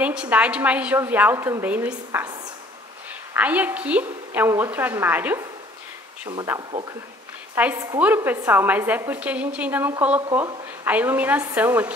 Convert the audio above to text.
Identidade mais jovial também no espaço. Aí aqui é um outro armário. Deixa eu mudar um pouco. Tá escuro, pessoal, mas é porque a gente ainda não colocou a iluminação aqui.